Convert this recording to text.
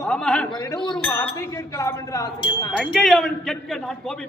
ஆமா. உங்களிடம் ஒரு வார்த்தை கேட்கலாம் என்று ஆசை. தங்கை அவன் கேட்க நான் கோபி.